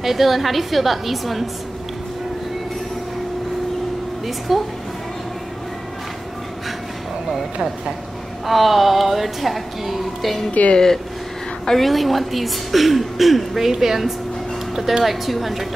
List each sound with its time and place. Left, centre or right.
0.0 s a woman's voice: centre
4.5 s a woman's voice: centre
8.5 s a woman's voice: centre
10.7 s speech: centre
11.7 s a woman's voice: centre